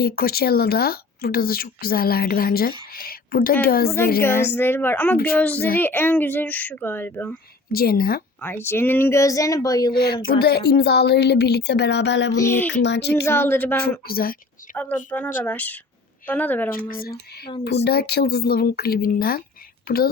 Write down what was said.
Coachella'da. Burada da çok güzellerdi bence. Burada gözleri. Evet, burada gözleri var ama Bu çok gözleri en güzeli şu galiba. Jennie. Ay, Jennie'nin gözlerine bayılıyorum zaten. Burada imzalarıyla birlikte beraberler, bunu yakından çekelim. İmzaları ben Çok güzel. Abla, bana da ver. Bana da ver onları. Ben de Burada Kill This Love'ın klibinden. Burada.